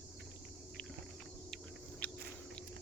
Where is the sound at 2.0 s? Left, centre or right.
Centre.